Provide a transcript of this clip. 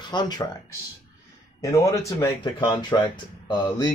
Contracts. In order to make the contract legal,